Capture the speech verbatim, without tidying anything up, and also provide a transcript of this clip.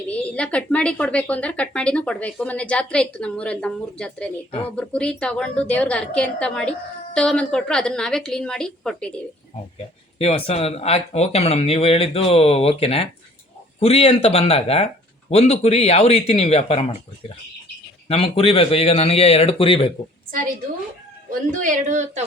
ಇಲ್ಲ ಕಟ್ ಮಾಡಿ ಕೊಡ್ಬೇಕು ಅಂದ್ರೆ ಕಟ್ ಮಾಡಿನೂ ಕೊಡ್ಬೇಕು. ಮೊನ್ನೆ ಜಾತ್ರೆ ಇತ್ತು ನಮ್ಮೂರಲ್ಲಿ, ನಮ್ಮೂರ್ ಜಾತ್ರೆಲಿ ಇತ್ತು. ಒಬ್ರು ಕುರಿ ತಗೊಂಡು ದೇವ್ರಿಗೆ ಹರಕೆ ಅಂತ ಮಾಡಿ ತಗೊಂಬಂದ್ ಕೊಟ್ರು. ಅದನ್ನ ನಾವೇ ಕ್ಲೀನ್ ಮಾಡಿ ಕೊಟ್ಟಿದ್ದೀವಿ. ಓಕೆ, ಇವ ಸ ಓಕೆ ಮೇಡಮ್, ನೀವು ಹೇಳಿದ್ದು ಓಕೆನೆ. ಕುರಿ ಅಂತ ಬಂದಾಗ ಒಂದು ಕುರಿ ಯಾವ ರೀತಿ ನೀವು ವ್ಯಾಪಾರ ಮಾಡ್ಕೊಡ್ತೀರಾ? ನಮಗೆ ಕುರಿ ಬೇಕು, ಈಗ ನನಗೆ ಎರಡು ಕುರಿ ಬೇಕು. ಸರ್, ಇದು ಒಂದು ಎರಡು.